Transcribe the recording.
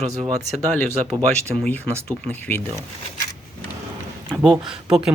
Розвиватися далі, вже побачите в моїх наступних відео. Бо поки